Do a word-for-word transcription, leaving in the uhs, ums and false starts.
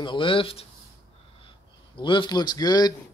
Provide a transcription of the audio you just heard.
The lift, the lift looks good.